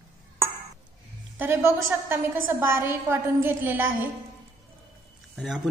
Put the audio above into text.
तर हे बघू शकता मी कसं बारीक वाटून घेतलेलं आहे. आणि आपण.